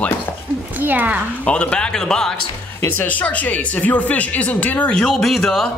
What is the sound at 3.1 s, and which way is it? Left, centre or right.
Speech, left.